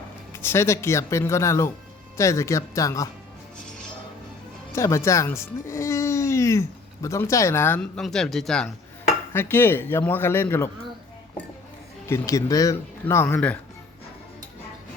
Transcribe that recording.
ใช้ตะเกียบเป็นก็น่าลูก ใจ๊ตะเกียบจ่างก่อ ใจ๊บ่จ่าง นี่ บ่ต้องใจ๊นะ ต้องใจ๊บ่จ่าง ฮักกี้ อย่ามัวกั๋นเล่นกั๋นลูก กิ๋น กิ๋นได้น้องหั้นเด้อ